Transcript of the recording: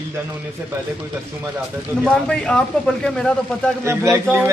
Done होने से पहले कोई कस्टमर आता है तो नुमान भाई आपको बल्कि मेरा तो पता है कि मैं बोलता हूँ।